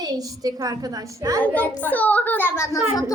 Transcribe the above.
İçtik arkadaşlar. Evet. Sen nasıl?